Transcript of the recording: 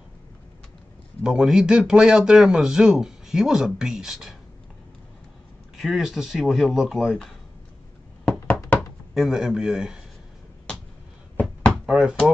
But when he did play out there in Mizzou, he was a beast. Curious to see what he'll look like in the NBA. All right, folks.